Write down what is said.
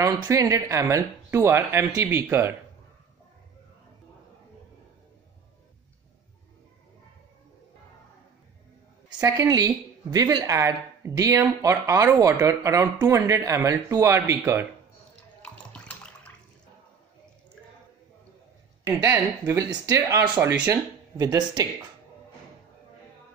Around 300 ml to our empty beaker. Secondly, we will add DM or RO water around 200 ml to our beaker. And then we will stir our solution with a stick.